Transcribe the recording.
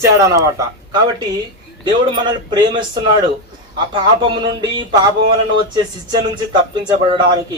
అనమాట. కాబట్టి దేవుడు మనల్ని ప్రేమిస్తున్నాడు. ఆ పాపము నుండి, పాపం వలన వచ్చే శిక్ష నుంచి తప్పించబడడానికి.